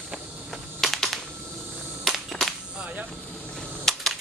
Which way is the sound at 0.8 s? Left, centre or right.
Centre.